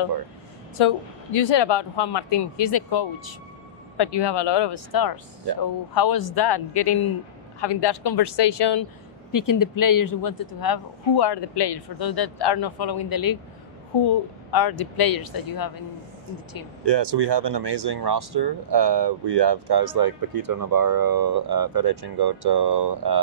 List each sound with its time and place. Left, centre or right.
0.7 s speech: left
9.3 s speech: left
16.8 s speech: right